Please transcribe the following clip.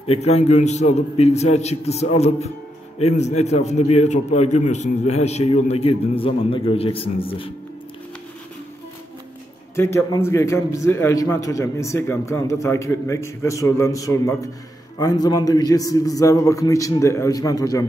Ekran görüntüsü alıp, bilgisayar çıktısı alıp evinizin etrafında bir yere toprağa gömüyorsunuz ve her şey yoluna girdiğiniz zamanla göreceksinizdir. Tek yapmanız gereken bizi Ercüment Hocam Instagram kanalında takip etmek ve sorularını sormak. Aynı zamanda ücretsiz yıldızname bakımı için de Ercüment Hocam